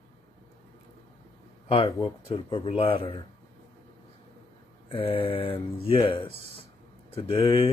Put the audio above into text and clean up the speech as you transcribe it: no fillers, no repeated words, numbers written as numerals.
Hi, welcome to the Purple Ladder. And yes, today